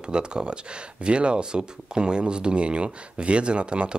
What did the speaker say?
Opodatkować. Wiele osób, ku mojemu zdumieniu, wiedzę na temat